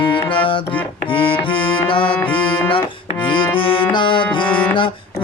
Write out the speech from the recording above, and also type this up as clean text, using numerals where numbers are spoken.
না ধি ধি ধি না ধি না ধি ধি না ধি না।